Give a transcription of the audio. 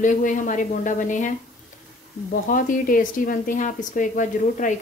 फूले हुए हमारे बोंडा बने हैं, बहुत ही टेस्टी बनते हैं। आप इसको एक बार ज़रूर ट्राई।